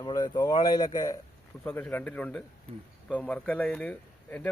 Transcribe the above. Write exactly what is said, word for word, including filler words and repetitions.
നമ്മൾ തോവാളയിലൊക്കെ പുഷ്പകൃഷി കണ്ടിട്ടുണ്ട്. ഇപ്പം വർക്കലയിൽ എന്റെ.